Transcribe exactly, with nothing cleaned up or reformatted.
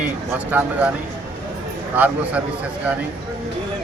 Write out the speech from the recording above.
Bus స్టాండ్లు కానీ, cargo services కానీ.